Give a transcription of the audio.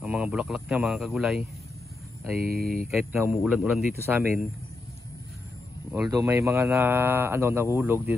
Ang mga bulaklak niya mga kagulay ay kahit na umuulan-ulan dito sa amin, although may mga nahulog.